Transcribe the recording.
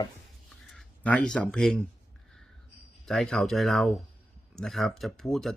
นะอีสามเพลง ใจเขาใจเรา นะครับ จะพูดจะ